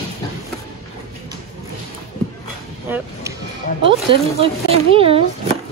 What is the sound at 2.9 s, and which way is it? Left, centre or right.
Vehicle, centre.